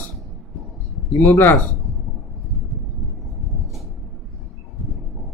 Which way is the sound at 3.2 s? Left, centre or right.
Centre.